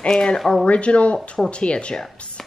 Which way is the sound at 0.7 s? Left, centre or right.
Left.